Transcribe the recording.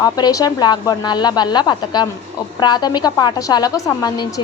Operation black board నల్లబల్ల పథకం ప్రాథమిక పాఠశాలకు సంబంధించి.